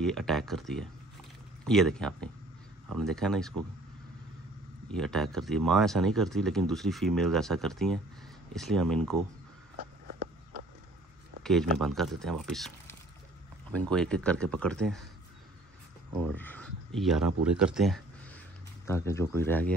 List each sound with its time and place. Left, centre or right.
0.0 s speech: centre
4.9 s speech: centre
10.0 s a sound: right
11.4 s speech: centre
16.2 s speech: centre